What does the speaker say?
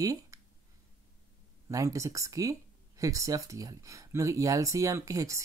96కి HCF తీయాలి. మీకు ఎల్సిఎంకి.